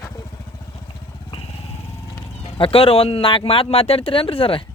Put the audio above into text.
ಅಕ್ಕವ್ರು ಒಂದು ನಾಲ್ಕು ಮಾತು ಮಾತಾಡ್ತೀರೇನ್ರಿ ಸರ್?